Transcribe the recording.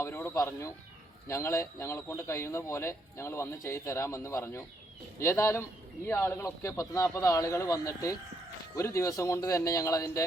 അവരോട് പറഞ്ഞു, ഞങ്ങളെ കൊണ്ട് കഴിയുന്ന പോലെ ഞങ്ങൾ വന്ന് ചെയ്തു തരാമെന്ന് പറഞ്ഞു. ഏതായാലും ഈ ആളുകളൊക്കെ 10-40 ആളുകൾ വന്നിട്ട് ഒരു ദിവസം കൊണ്ട് തന്നെ ഞങ്ങളതിന്റെ